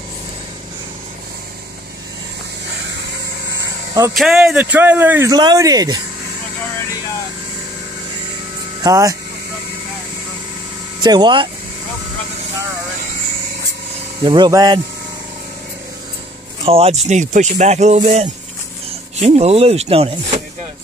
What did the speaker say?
Okay, the trailer is loaded. Huh? Say what? Is it real bad? Oh, I just need to push it back a little bit. Seems a little loose, don't it? It does.